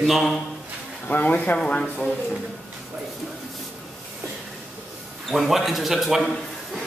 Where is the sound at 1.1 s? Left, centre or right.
Left.